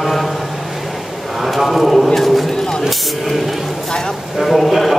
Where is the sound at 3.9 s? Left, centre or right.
Left.